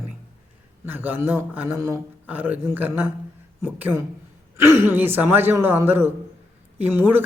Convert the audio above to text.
నాకు అందం, ఆనందం, ఆరోగ్యం కన్నా ముఖ్యం ఈ సమాజంలో అందరూ ఈ మూడు.